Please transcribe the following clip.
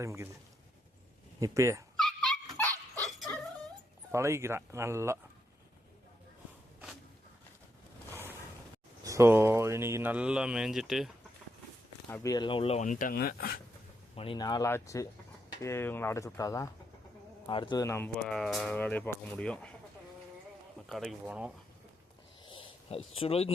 ஆரம்பிக்குது. இப்பயே பழகிக்கிறான் நல்லா. ஸோ இன்றைக்கி நல்லா மேய்ஞ்சிட்டு அப்படியே எல்லாம் உள்ளே வந்துட்டாங்க. மணி 4 ஆச்சு. இப்பயே இவங்களை அடைச்சி விட்டாதான் அடுத்தது நம்ம வேலையை பார்க்க முடியும். கடைக்கு போகணும். ஆக்சுவலாக.